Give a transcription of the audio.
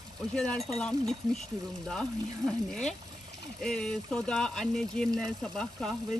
Ojeler falan bitmiş durumda yani. Soda anneciğimle sabah kahve.